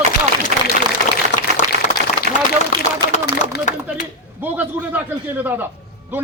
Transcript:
माझ्यावरती दादा मध्यंतरी बोगस गुन्हे दाखल केले दादा.